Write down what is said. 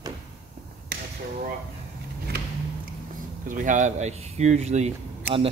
That's all right. Because we have a hugely unnecessary.